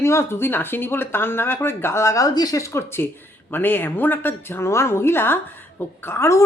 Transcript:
শ্রীনিবাস দুদিন আসেনি বলে তার নামে একেবারে গালাগাল দিয়ে শেষ করছে। মানে এমন একটা জানোয়ার মহিলা, ও কারোর।